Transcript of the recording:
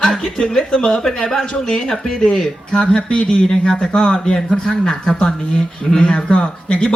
อ่ะคิดถึงฤทธิ์เสมอเป็นไงบ้างช่วงนี้ happy ดี ครับ happy ดีนะครับ แต่ก็เรียนค่อนข้างหนักครับตอนนี้นะครับก็อย่างที่